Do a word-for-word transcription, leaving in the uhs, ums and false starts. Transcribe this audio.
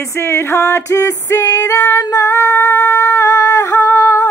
Is it hard to see that my heart?